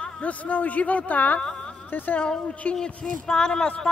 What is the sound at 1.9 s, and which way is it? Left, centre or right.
Speech, left.